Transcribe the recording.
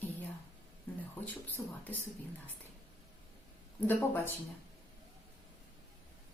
І я не хочу псувати собі настрій. До побачення!